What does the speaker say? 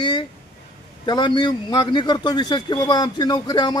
त्याला मी मागणी करतो विशेष की बाबा आमची नोकरी आम्हाला.